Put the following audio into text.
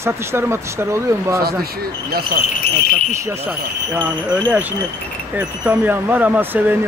Satışları matışları oluyor mu bazen? Satışı yasak. Ya, satış yasak. Yani öyle ya şimdi tutamayan var ama seveni.